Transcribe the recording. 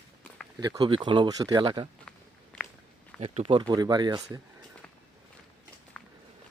এটা খুবই ঘনবসতি এলাকা, একটু পরপরই বাড়ি আছে।